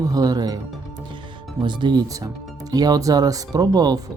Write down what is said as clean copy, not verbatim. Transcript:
В галерею. Ось дивіться. Я от зараз спробував.